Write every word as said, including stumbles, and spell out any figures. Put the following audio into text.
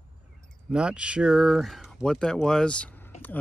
Not sure what that was.